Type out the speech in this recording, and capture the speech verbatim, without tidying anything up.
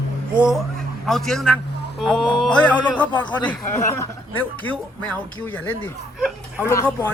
โอ้เอาเสียงดังเอาเฮ้ยเอาลมเข้าปอดก่อนดิ เร็วคิ้วไม่เอาคิ้วอย่าเล่นดิ เอาลมเข้าปอด